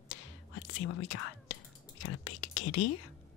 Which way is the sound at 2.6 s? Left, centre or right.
Left.